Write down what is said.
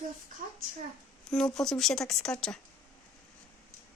Ja skaczę. No po tym się tak skacze.